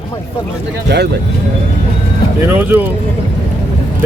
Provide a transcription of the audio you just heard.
ఈరోజు.